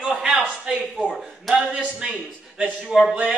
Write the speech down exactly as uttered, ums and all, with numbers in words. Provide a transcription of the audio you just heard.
Your house paid for. None of this means that you are blessed.